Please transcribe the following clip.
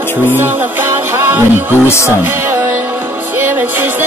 Tree in Busan.